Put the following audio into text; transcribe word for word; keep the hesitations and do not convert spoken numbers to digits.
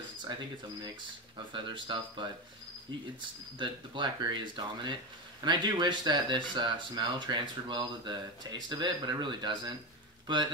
It's, I think it's a mix of feather stuff, but it's the, the blackberry is dominant. And I do wish that this uh, smell transferred well to the taste of it, but it really doesn't. But